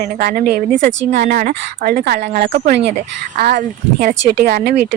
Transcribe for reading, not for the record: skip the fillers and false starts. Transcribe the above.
കാരണം രേവതി സച്ചിൻ ഖാനാണ് അവളുടെ കള്ളങ്ങളൊക്കെ പൊളിഞ്ഞത്. ആ ഇറച്ചിവെട്ടുകാരനെ വീട്ടിൽ.